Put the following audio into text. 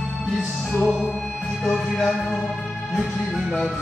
いっそひとひらの雪にまず。